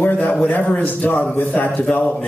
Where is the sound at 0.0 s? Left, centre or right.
Left.